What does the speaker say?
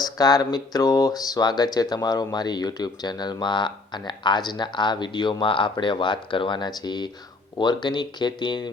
નમસ્કાર મિત્રો, સ્વાગત છે તમારું મારી યુટ્યુબ ચેનલમાં. અને આજના આ વિડીયોમાં આપણે વાત કરવાના છીએ ઓર્ગેનિક ખેતી.